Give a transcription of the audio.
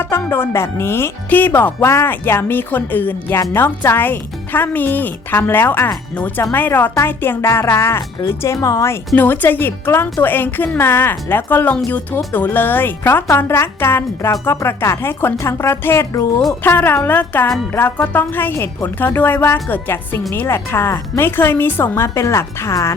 ต้องโดนแบบนี้ ที่บอกว่าอย่ามีคนอื่น อย่านอกใจ ถ้ามีทำแล้วอ่ะ หนูจะไม่รอใต้เตียงดารา หรือเจมอย หนูจะหยิบกล้องตัวเองขึ้นมา แล้วก็ลง YouTube หนูเลย เพราะตอนรักกันเราก็ประกาศให้คนทั้งประเทศรู้ ถ้าเราเลิกกันเราก็ต้องให้เหตุผลเขาด้วยว่าเกิดจากสิ่งนี้แหละค่ะ ไม่เคยมีส่งมาเป็นหลักฐาน